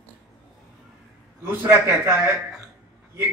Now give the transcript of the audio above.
दूसरा कहता है ये।